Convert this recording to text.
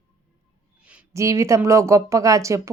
జీవితంలో గొప్పగా చెప్పు.